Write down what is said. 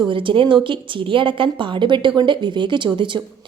സൂരജിനെ നോക്കി ചിരിയടക്കാൻ പാടുപെട്ടുകൊണ്ട് വിവേക് ചോദിച്ചു.